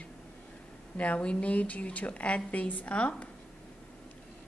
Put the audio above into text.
Now we need you to add these up.